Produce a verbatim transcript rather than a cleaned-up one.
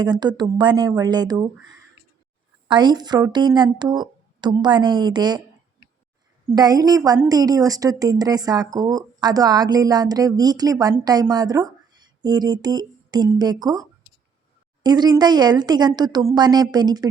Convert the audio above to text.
ಅಂತೂ ತುಂಬಾ ಒಳ್ಳೆಯದು. ಹೈ ಪ್ರೋಟೀನ್ ಅಂತೂ ತುಂಬಾ ಇದೆ. ಡೈಲಿ ಒಂದು ಹಿಡಿಯುವಷ್ಟು ತಿಂದರೆ ಸಾಕು. ಅದು ಆಗಲಿಲ್ಲ ಅಂದರೆ weekly one time ಆದರೂ ಈ ರೀತಿ ತಿನ್ನಬೇಕು. ಇದರಿಂದ ಹೆಲ್ತಿಗಂತೂ ತುಂಬಾ ಬೆನಿಫಿಟ್.